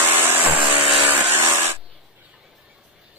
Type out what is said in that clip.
(no speech)